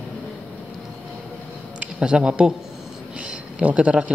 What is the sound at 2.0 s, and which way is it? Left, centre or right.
Speech, centre.